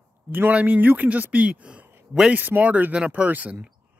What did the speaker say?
You know what I mean? You can just be way smarter than a person.